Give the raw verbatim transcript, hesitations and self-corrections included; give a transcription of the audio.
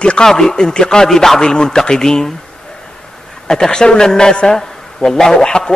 انتقاد بعض المنتقدين؟ أتخشون الناس والله أحق.